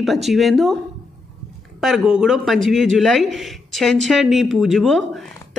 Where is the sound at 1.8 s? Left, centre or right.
Centre.